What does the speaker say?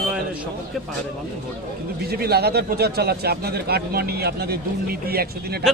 উন্নয়নের সপক্ষে পাহাড়ের মানুষ ভোট দেবে। কিন্তু বিজেপি লাগাতার প্রচার চালাচ্ছে, আপনাদের কাটমানি, আপনাদের দুর্নীতি, 100 দিনে।